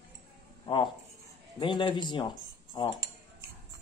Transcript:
Ó, bem levezinho, ó. Ó.